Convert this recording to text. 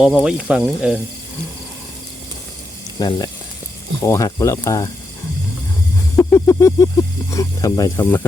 มาไว้อีกฝั่งนึงเออ นั่นแหละ คอหักไปแล้วปลา ทำไปทำมา